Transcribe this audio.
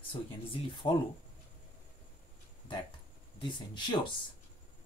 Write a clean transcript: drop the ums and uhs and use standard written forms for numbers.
So we can easily follow that this ensures.